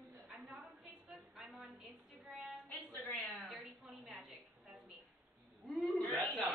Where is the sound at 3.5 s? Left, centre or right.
Centre.